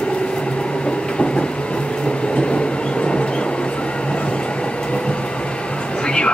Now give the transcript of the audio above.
次は。